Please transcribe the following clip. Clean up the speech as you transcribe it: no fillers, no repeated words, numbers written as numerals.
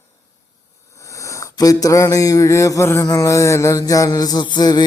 അപ്പോൾ ഇത്രയാണ് ഈ വീഡിയോ പറയാനുള്ളത്. എല്ലാവരും ചാനൽ സബ്സ്ക്രൈബ്.